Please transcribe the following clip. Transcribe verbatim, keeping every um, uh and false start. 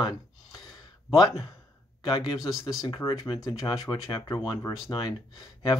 But God gives us this encouragement in Joshua chapter one, verse nine. Have